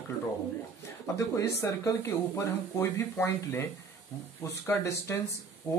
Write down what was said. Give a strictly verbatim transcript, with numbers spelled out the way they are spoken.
Draw हो गया। अब देखो इस सर्कल के ऊपर हम कोई भी पॉइंट लें उसका डिस्टेंस ओ।